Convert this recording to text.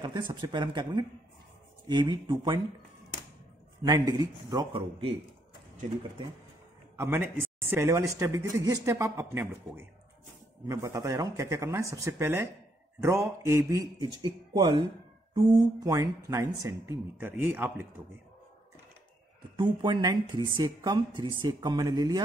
करते हैं। सबसे पहले हम क्या करेंगे, AB 2.9 degree draw करोगे। चलिए करते हैं। अब मैंने इससे पहले वाले स्टेप लिख दिए थे, ये स्टेप आप अपने आप लिखोगे, मैं बताता जा रहा हूं क्या क्या करना है। सबसे पहले draw AB is equal 2.9 centimetre, ये आप लिख दोगे। तो 2.9 3 से कम, 3 से कम मैंने ले लिया।